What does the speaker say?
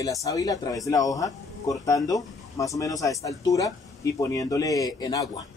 La sábila a través de la hoja, cortando más o menos a esta altura y poniéndole en agua.